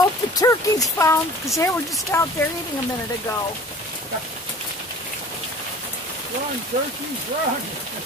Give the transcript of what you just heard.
Hope the turkeys found, because they were just out there eating a minute ago. Run, turkeys, run!